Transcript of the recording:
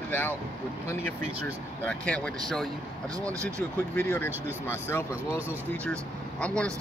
Out with plenty of features that I can't wait to show you. I just want to shoot you a quick video to introduce myself as well as those features. I'm going to